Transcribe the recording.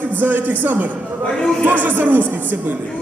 За этих самых. Тоже за русских все были.